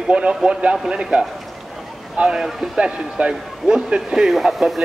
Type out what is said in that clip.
One up, one down for Linacre. Oh, no, concession, so Worcester 2 have bumped.